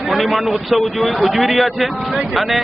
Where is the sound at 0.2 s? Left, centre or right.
Centre.